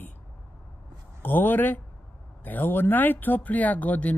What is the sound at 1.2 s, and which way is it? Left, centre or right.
Speech, left.